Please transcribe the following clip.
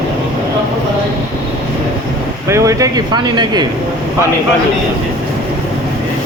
ভাই, ওইটা কি পানি নাকি? পানি, পানি।